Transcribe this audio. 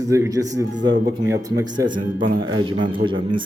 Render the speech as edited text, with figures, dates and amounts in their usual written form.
Siz de ücretsiz yıldızname bakımı yaptırmak isterseniz bana Ercüment Hocam.